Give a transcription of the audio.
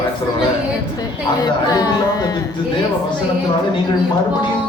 அந்த அழிவில்லாத வித்து தேவ வசனத்தினாலே நீங்கள் மறுபடியும்.